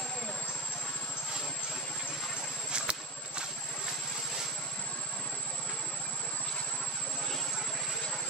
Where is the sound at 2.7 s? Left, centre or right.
Right.